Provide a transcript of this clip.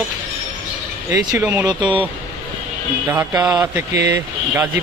এই ছিল মূলত ঢাকা থেকে গাজীপুর।